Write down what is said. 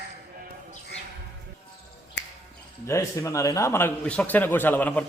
జై శ్రీమన్నారాయణ. మన విశ్వక్సేన గోశాల వనపర్తి.